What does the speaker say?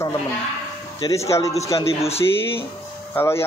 Teman-teman. Jadi sekaligus ganti busi. Kalau yang